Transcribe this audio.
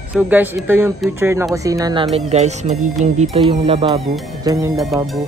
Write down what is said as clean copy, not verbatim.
So guys, ito yung future na kusina namin guys. Magiging dito yung lababo. Diyan yung lababo.